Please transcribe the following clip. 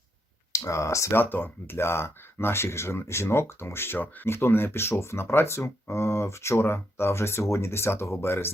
Свято для наших жінок, тому що ніхто не пішов на працю вчора та вже сьогодні, 10 березня.